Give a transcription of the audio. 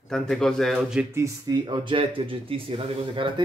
Tante cose oggettisti, oggetti, oggettistiche, tante cose caratteristiche.